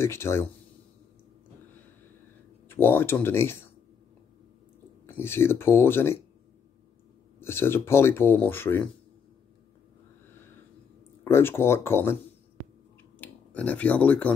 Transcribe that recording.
Turkey tail. It's white underneath. Can you see the pores in it? This is a polypore mushroom. Grows quite common. And if you have a look on